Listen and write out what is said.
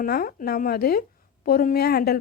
நாம் அது பொறுமையாக ஹேண்டில்.